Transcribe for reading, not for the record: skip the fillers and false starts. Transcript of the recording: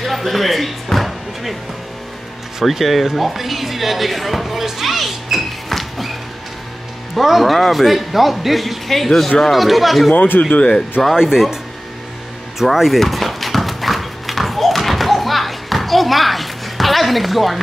What you mean? What you mean? Freak ass nigga. Off the heezy that nigga, bro. On his cheeks. Bro, drive it. Don't disrespect. Just drive it. He wants you to do that. Drive it. Drive it. Oh, oh my. Oh my. I like when niggas go out.